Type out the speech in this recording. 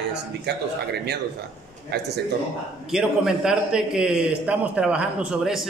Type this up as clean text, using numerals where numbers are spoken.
Sindicatos agremiados a este sector. Quiero comentarte que estamos trabajando sobre ese.